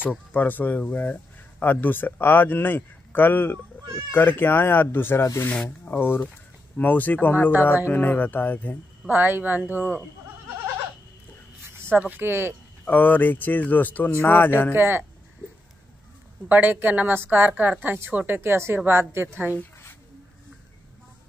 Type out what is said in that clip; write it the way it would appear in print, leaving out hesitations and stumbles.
परसों हुआ है। आज दूसरा, आज नहीं कल करके आए, आज दूसरा दिन है। और मौसी को हम लोग रात में नहीं बताए थे। भाई बंधु सबके। और एक चीज़ दोस्तों ना जाने के बड़े के नमस्कार करते हैं, छोटे के आशीर्वाद देते हैं।